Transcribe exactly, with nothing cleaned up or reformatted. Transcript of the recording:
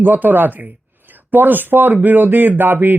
গত রাতে। পরস্পর বিরোধী দাবি।